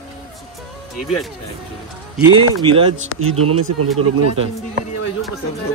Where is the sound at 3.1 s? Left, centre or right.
Right.